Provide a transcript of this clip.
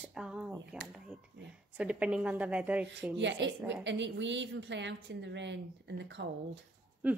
Ah, okay, all right. Yeah. So depending on the weather, it changes as well. And we even play out in the rain and the cold.